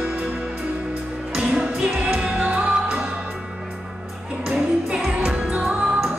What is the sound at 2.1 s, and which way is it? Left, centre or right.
Music, right.